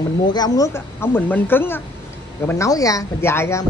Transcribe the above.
Mình mua cái ống nước á, ống bình minh cứng á, rồi mình nối ra, mình dài ra.